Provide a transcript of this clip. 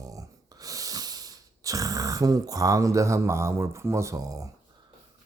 참 광대한 마음을 품어서.